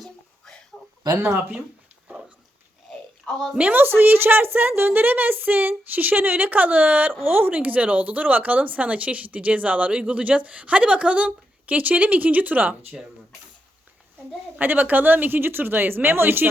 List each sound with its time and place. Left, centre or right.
0.0 s a sound: centre
1.2 s speech: right
3.2 s a woman's voice: centre
3.6 s speech: right
14.6 s speech: right